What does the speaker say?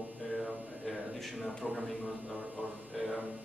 additional programming or